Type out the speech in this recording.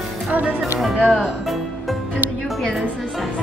哦，这是 pedal，就是右边的是。